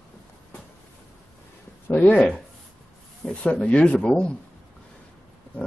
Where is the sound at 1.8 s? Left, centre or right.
Left.